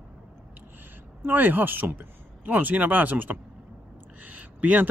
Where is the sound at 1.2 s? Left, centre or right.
Right.